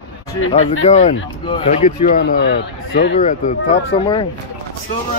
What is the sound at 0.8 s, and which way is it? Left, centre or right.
Speech, left.